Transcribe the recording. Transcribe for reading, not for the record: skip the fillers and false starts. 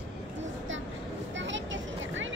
Mutta ehkä siitä aina.